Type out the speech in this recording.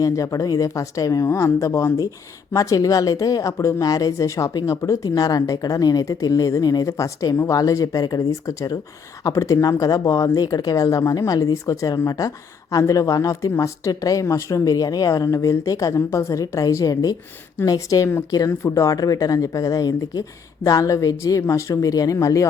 అని చెప్పడం ఇదే ఫస్ట్ టైం ఏమో, అంత బాగుంది. మా చెల్లి వాళ్ళైతే అప్పుడు మ్యారేజ్ షాపింగ్ అప్పుడు తిన్నారంట ఇక్కడ. నేనైతే తినలేదు, నేనైతే ఫస్ట్ టైం. వాళ్ళే చెప్పారు ఇక్కడ తీసుకొచ్చారు, అప్పుడు తిన్నాం కదా బాగుంది, ఇక్కడికే వెళ్దామని మళ్ళీ తీసుకొచ్చారనమాట. అందులో one of the must try mushroom biryani. ఎవరైనా వెళ్తే కంపల్సరీ ట్రై చేయండి. Next time Kiran food order పెట్టారని చెప్పా కదా, ఎందుకు దానిలో వెజ్ మష్రూమ్ బిర్యానీ మళ్ళీ.